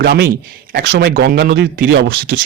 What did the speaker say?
গ্রামেই একসময় গঙ্গা নদীর তীরে অবস্থিত ছিল।